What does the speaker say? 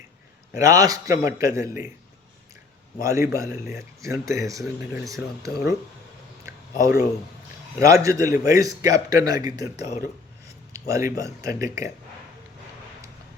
ರಾಷ್ಟ್ರ ಮಟ್ಟದಲ್ಲಿ ವಾಲಿಬಾಲಲ್ಲಿ ಅತ್ಯಂತ ಹೆಸರನ್ನು ಗಳಿಸಿರುವಂಥವರು. ಅವರು ರಾಜ್ಯದಲ್ಲಿ ವೈಸ್ ಕ್ಯಾಪ್ಟನ್ ಆಗಿದ್ದಂಥವರು ವಾಲಿಬಾಲ್ ತಂಡಕ್ಕೆ.